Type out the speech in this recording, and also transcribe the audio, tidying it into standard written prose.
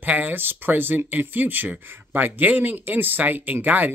Past, present, and future. By gaining insight and guidance.